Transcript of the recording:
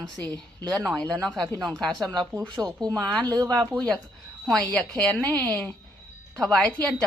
สิเหลือหน่อยแล้วเนาะค่ะพี่น้องค่ะสำหรับผู้โชคผู้หมานหรือว่าผู้อยากห้อยอยากแขนแน่ ถวายเทียน